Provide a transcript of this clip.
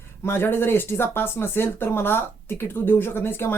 माझ्याकडे जर STचा पास नसेल तर मला तिकीट तू देऊ शकत नाहीस किंवा.